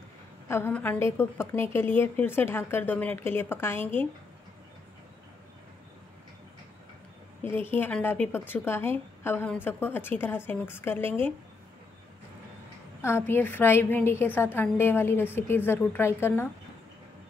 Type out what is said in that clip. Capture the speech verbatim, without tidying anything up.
अब हम अंडे को पकने के लिए फिर से ढककर दो मिनट के लिए पकाएंगे। ये देखिए अंडा भी पक चुका है। अब हम इन सबको अच्छी तरह से मिक्स कर लेंगे। आप ये फ्राई भिंडी के साथ अंडे वाली रेसिपी ज़रूर ट्राई करना।